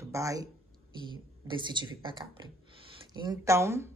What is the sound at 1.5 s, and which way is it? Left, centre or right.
Speech, centre.